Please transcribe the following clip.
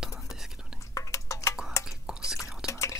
音なんですけどね。僕は結構好きな音なんです。